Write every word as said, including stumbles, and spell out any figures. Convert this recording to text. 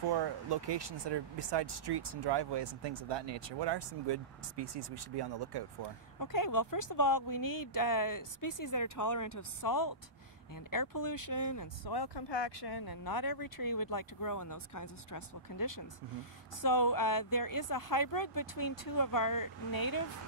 For locations that are beside streets and driveways and things of that nature, what are some good species we should be on the lookout for? Okay, well, first of all, we need uh, species that are tolerant of salt and air pollution and soil compaction, and not every tree would like to grow in those kinds of stressful conditions. Mm-hmm. So uh, there is a hybrid between two of our native